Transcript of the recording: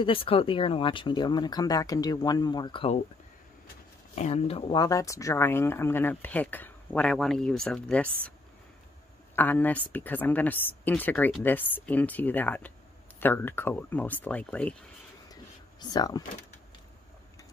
This coat that you're going to watch me do, I'm going to come back and do one more coat. And while that's drying, I'm going to pick what I want to use of this on this, because I'm going to integrate this into that third coat most likely. So.